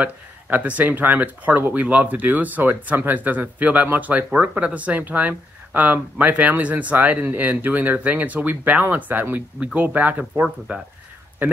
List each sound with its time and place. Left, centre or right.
0.0 s speech: right